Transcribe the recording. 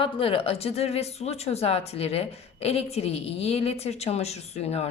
Tadları acıdır ve sulu çözeltileri elektriği iyi iletir. Çamaşır suyunu.